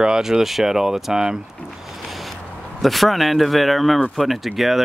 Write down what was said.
Garage or the shed all the time. The front end of it, I remember putting it together.